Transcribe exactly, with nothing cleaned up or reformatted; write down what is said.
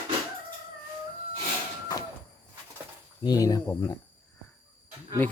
นี่นะผมนะ นี่